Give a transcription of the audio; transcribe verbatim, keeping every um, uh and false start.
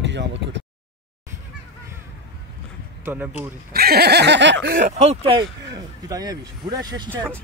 Že mám velký To nebudu říkat. OK, ty tady nevíš. Budeš ještě.